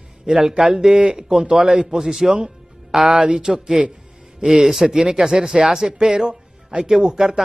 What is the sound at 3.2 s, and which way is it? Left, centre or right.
Speech, right.